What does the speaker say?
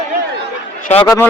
Shawkat.